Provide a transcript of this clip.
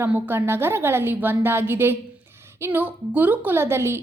ಪ್ರಮುಖ ನಗರಗಳಲ್ಲಿ ಒಂದಾಗಿದೆ. ಇನ್ನು ಗುರುಕುಲದಲ್ಲಿ.